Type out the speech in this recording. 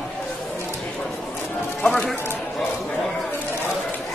Over here.